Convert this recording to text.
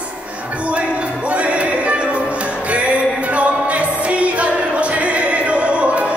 Buen boguero, que no te siga el boyero.